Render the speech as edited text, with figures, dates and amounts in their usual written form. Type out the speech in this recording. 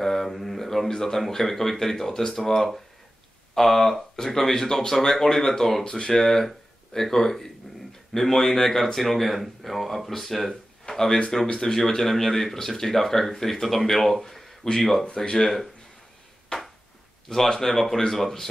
Velmi zdatnému chemikovi, který to otestoval. A řekl mi, že to obsahuje olivetol, což je jako mimo jiné karcinogen, jo, a prostě a věc, kterou byste v životě neměli prostě v těch dávkách, ve kterých to tam bylo, užívat. Takže zvlášť ne vaporizovat, prostě.